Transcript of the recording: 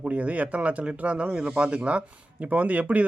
கூடியது. எத்தனை லட்சம் லிட்டராக இருந்தாலும் இதில் பார்த்துக்கலாம். இப்போ வந்து எப்படி.